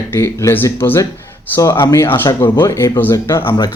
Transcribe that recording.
একটি legit project. So আমি আশা করব এই প্রজেক্টটা আমরা।